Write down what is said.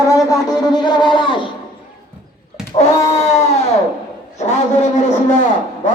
কাটিয়ে ঢুকে গেল পলাশ। ও সজোরে মেরেছিল।